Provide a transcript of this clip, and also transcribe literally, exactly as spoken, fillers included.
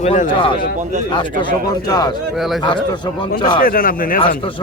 পঞ্চাশ, আটশো পঞ্চাশ, আটশো পঞ্চাশ, আটশো।